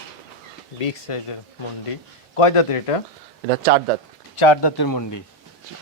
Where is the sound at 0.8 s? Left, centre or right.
Left.